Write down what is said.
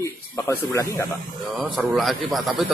Bakal seru lagi nggak, Pak? Ya, seru lagi, Pak, tapi.